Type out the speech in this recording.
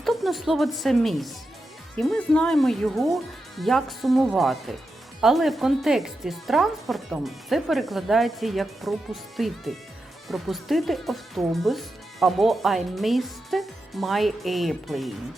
Наступне слово — це miss. І ми знаємо його як сумувати. Але в контексті з транспортом це перекладається як пропустити. Пропустити автобус або I missed my airplane.